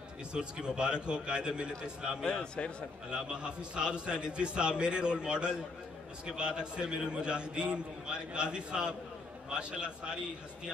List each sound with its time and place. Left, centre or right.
0.3 s a man's voice: right
2.2 s a man's voice: left
3.1 s a man's voice: right